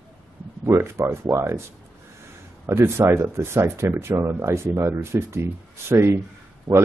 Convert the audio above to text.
Works both ways. I did say that the safe temperature on an AC motor is 50 C. Well,